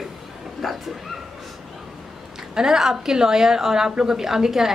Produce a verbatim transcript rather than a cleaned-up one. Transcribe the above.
That's it. Anara, आपके lawyer और आप लोग अभी आगे क्या?